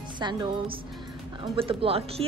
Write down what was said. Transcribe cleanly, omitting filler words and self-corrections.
Sandals with the block heel.